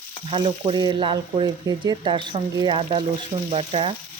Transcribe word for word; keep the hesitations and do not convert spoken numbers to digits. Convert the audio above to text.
ভালো করে লাল করে ভেজে তার সঙ্গে আদা রসুন বাটা।